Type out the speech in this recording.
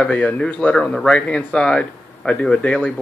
Have a newsletter on the right hand side. I do a daily